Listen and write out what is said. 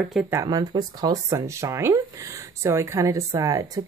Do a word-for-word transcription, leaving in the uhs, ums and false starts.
Kit that month was called Sunshine. So I kind of just uh, took